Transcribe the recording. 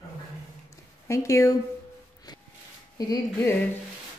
Thank you. You did good.